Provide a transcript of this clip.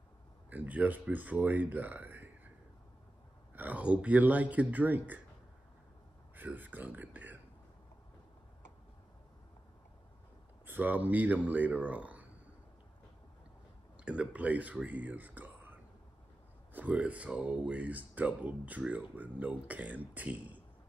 And just before he died, I hope you like your drink, says Gunga Din. So I'll meet him later on in the place where he is gone, where it's always double drill and no canteen.